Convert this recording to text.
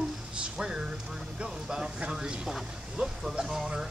Square through, go about three. Look for the corner.